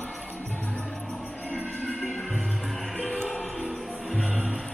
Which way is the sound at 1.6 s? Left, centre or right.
Left.